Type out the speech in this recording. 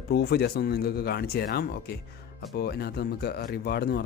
Proof just ഒന്ന് നിങ്ങൾക്ക് കാണിച്ചു തരാം. ഓക്കെ, അപ്പോൾ ഇതിനകത്ത് നമുക്ക് റിവാർഡ് എന്ന്